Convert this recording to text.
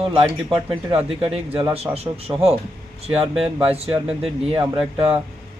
line ডিপার্টমেন্টের আধিকারিক, জেলা শাসক সহ চেয়ারম্যান, ভাইস চেয়ারম্যানদের নিয়ে আমরা একটা